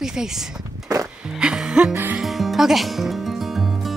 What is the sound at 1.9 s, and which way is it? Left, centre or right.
Music, right.